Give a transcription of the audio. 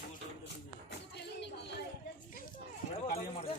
কালিয়া মার।